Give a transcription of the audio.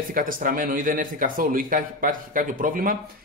Έρθει κατεστραμμένο ή δεν έρθει καθόλου ή υπάρχει κάποιο πρόβλημα.